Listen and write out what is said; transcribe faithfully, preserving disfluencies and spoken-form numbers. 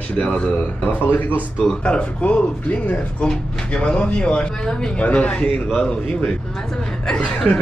Dela, da... Ela falou que gostou. Cara, ficou clean, né? Ficou, fiquei mais novinho, eu acho. Mais novinho, mais novinho, igual novinho, velho? Mais ou menos.